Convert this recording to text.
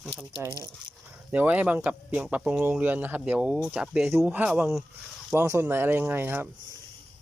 ต้องทำใจฮะ เดี๋ยวไว้ให้บางกับเปลี่ยนปรับปรุงโรงเรือนนะครับ เดี๋ยวจะอัปเดตดูว่าวางโซนไหนอะไรยังไงนะครับ